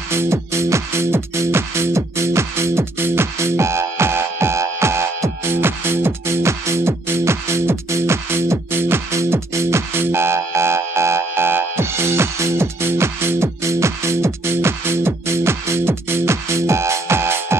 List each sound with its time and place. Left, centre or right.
0.1 s music: right